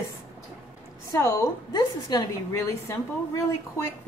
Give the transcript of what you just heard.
So this is going to be really simple, really quick.